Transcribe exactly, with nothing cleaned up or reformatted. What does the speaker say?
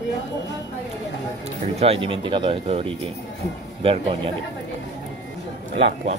Già hai dimenticato le tue origini. Vergognati. L'acqua.